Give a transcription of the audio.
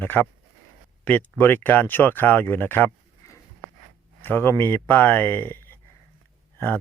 นะครับ ปิดบริการชั่วคราวอยู่นะครับ เขาก็มีป้าย